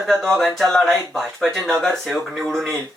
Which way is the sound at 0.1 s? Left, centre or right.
Centre.